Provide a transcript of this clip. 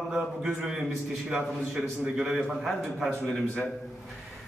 Bu göz bebeğimiz teşkilatımız içerisinde görev yapan her bir personelimize,